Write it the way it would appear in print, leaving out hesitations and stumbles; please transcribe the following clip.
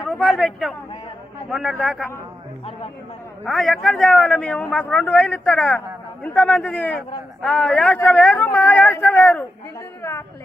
రూపాయలు పెట్టాం మొన్నటి దాకా. ఎక్కడ తేవాలి మేము? మాకు 2000 ఇస్తాడా? ఇంతమందిది యాష్ట వేరు, మా యాష్ట వేరు.